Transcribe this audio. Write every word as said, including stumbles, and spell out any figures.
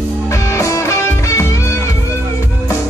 (no speech)